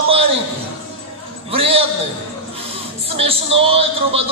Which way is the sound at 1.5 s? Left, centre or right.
Centre.